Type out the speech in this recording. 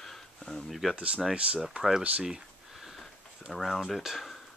You've got this nice privacy around it.